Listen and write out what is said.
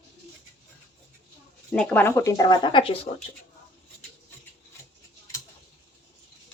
Neck మనం కుట్టిన తర్వాత కట్ చేసుకోవచ్చు.